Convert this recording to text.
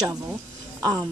Shovel.